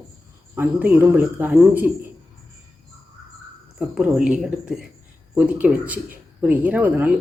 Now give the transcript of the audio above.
அந்த இருமலுக்கு 5 கற்பூரவள்ளியை எடுத்து கொதிக்க வச்சு ஒரு 20 நாள்.